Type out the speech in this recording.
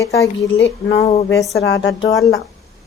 ಬೇಕಾಗಿ ಇಲ್ಲಿ ನೋವು ಬೇಸರ ಆದದ್ದು ಅಲ್ಲ.